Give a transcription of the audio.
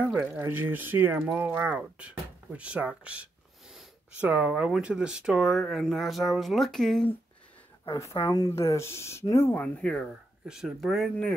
Have it. As you see, I'm all out, which sucks. So I went to the store, and as I was looking, I found this new one here. This is brand new.